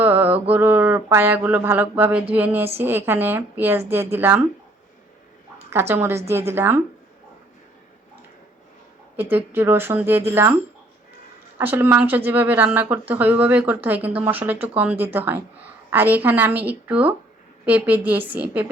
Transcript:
গরুর পায়াগুলো ভালোভাবে ধুয়ে নিয়েছি। এখানে পেঁয়াজ দিয়ে দিলাম, কাঁচামরিচ দিয়ে দিলাম, এতে একটু রসুন দিয়ে দিলাম। আসলে মাংস যেভাবে রান্না করতে হয় ওইভাবেই করতে হয়, কিন্তু মশলা একটু কম দিতে হয়। আর এখানে আমি একটু পেঁপে দিয়েছি। পেঁপে।